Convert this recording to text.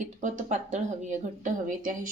कितपत पातळ हवी आहे, घट्ट हवी आहे त्या.